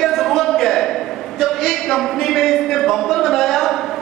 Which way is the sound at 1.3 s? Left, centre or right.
Centre.